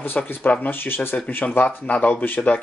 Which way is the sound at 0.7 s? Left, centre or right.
Left.